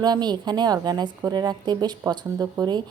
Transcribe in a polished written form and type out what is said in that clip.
আমি এখানে অর্গানাইজ করে রাখতে বেশ পছন্দ করি।